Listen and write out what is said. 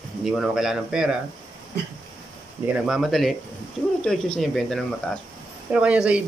Hindi mo naman kailangan ng pera, hindi ka nagmamadali, siguro choices na yung benta ng mataas. Pero kanya sa